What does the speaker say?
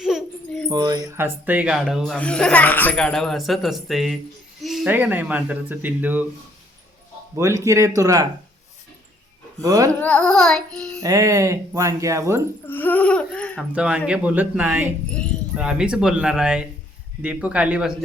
होय, हसतंय गाढव. आमच्या घरातलं गाढव हसत असतंय, काय का नाही? मांजराचं पिल्लू, बोल की रे तुरा, बोल. ए वांग्या, बोल. आमचा वांग्या बोलत नाही, तर आम्हीच बोलणार आहे. दीपू खाली बसले.